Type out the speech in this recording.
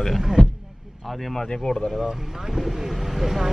ആദ്യം ആദ്യം കൂടുതലതാ.